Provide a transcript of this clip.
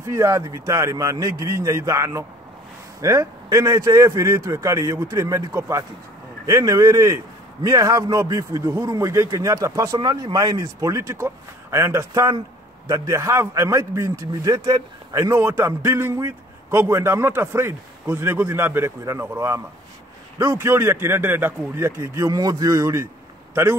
Fee ya thibitarĩ ma nĩ 4,000 5,000. Eh? NHIF ĩrĩtwo ĩkarĩo, gũtirĩ medical package. Anyway rĩ, me, I have no beef with Uhuru Muigai Kenyatta personally. Mine is political. I understand that I might be intimidated. I know what I'm dealing with. Koguo, and I'm not afraid, because nĩ ngũthiĩ na mbere kwĩrana ũhoro wa ma. Rĩu kĩũria kĩrĩa ndĩrenda kũũria kĩngĩ ũmũthĩ ũyũ rĩ, ta rĩu.